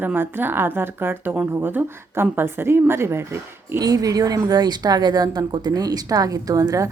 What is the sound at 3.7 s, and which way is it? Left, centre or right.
Speech, right.